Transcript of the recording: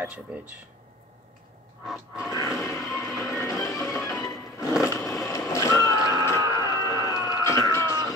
Gotcha, bitch.